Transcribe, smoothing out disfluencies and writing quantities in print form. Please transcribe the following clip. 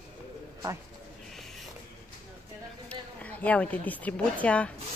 Hai. Ia uite, distribuția.